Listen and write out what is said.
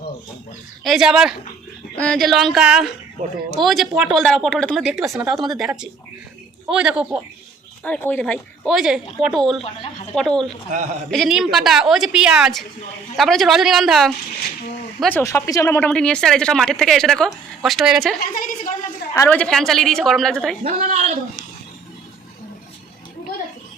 এই যে আবার যে লঙ্কা, ওই যে পটল, দাঁড়াও পটলটা তোমরা দেখতে পাচ্ছ না, তাও তোমাদের দেখাচ্ছি। ওই দেখো আরে কই রে ভাই, ওই যে পটল, পটল, এই যে নিম পাতা, ওই যে পেঁয়াজ, তারপরে ওই যে রজনীগন্ধা, বুঝেছো? সব কিছু আমরা মোটামুটি নিয়ে এসেছি। আর এই যে সব মাঠের থেকে এসে দেখো কষ্ট হয়ে গেছে। আর ওই যে ফ্যান চালিয়ে দিয়েছে, গরম লাগছে তাই।